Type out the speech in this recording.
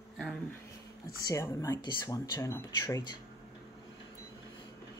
Let's see how we make this one turn up a treat.